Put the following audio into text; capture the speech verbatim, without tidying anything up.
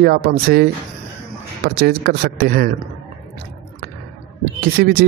आप हमसे परचेज कर सकते हैं। किसी भी चीज़।